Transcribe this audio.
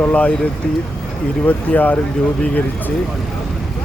1926-ൽ രൂപീകരിച്ച്.